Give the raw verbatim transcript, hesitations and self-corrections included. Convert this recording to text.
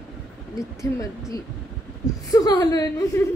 جتھے مرضی سوا لو ایہنوں۔